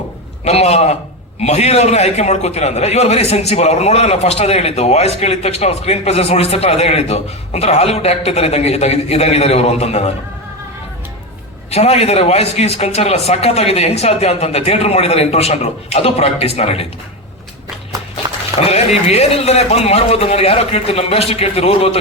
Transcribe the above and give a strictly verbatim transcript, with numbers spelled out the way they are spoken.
ನಮ್ಮ ಮಹೀರ್ ಅವ್ರನ್ನೇ ಆಯ್ಕೆ ಮಾಡ್ಕೋತೀರಾ ಅಂದ್ರೆ, you are very sensible. ಅವ್ರು ನೋಡಿದ್ರೆ ನಾನು ಫಸ್ಟ್ ಅದೇ ಹೇಳಿದ್ದು, ವಾಯ್ಸ್ ಕೇಳಿದ ತಕ್ಷಣ, ಅವ್ರ ಸ್ಕ್ರೀನ್ ಪ್ರೆಸೆನ್ಸ್ ನೋಡಿದ ತಕ್ಷಣ ಅದೇ ಹೇಳಿದ್ದು, ಒಂಥರ ಹಾಲಿವುಡ್ ಆಕ್ಟರ್ ಇದ್ದಾರೆ ಇದಂಗೆ ಇದಂಗೆ ಇದಂಗಿದ್ದಾರೆ ಇವರು ಅಂತಂದೆ ನಾನು. ಚೆನ್ನಾಗಿದ್ದಾರೆ, ವಾಯ್ಸ್ ಗೀಸ್ ಕಲ್ಚರ್ ಎಲ್ಲ ಸಖತ್ತಾಗಿದೆ, ಹೆಂಗ್ ಸಾಧ್ಯ ಅಂತಂದೆ. ಥಿಯೇಟರ್ ಮಾಡಿದ್ದಾರೆ ಎಂಟು ವರ್ಷ ಅಂದ್ರು. ಅದು ಪ್ರಾಕ್ಟೀಸ್ ನಾನು ಹೇಳಿದ್ದು. ಅಂದ್ರೆ ನೀವ್ ಏನಿಲ್ದೇನೆ ಬಂದ್ ಮಾಡ್ಬೋದು. ನನಗೆ ಯಾರೋ ಕೇಳ್ತೀರಿ, ನಮ್ಮ ಬೆಸ್ಟ್ ಕೇಳ್ತೀರಿ, ಊರ್ಗ್.